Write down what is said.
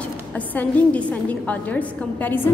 Ascending, descending orders, comparison.